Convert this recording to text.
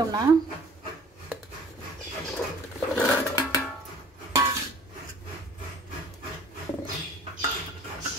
না।